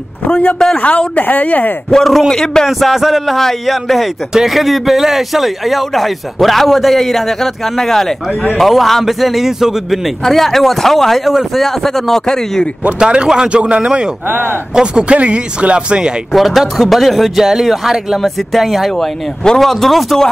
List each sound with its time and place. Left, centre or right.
0.3 s a man's voice: left
1.9 s speech: centre
2.8 s speech: centre
10.2 s speech: centre
13.0 s speech: centre
16.3 s speech: centre
19.4 s speech: centre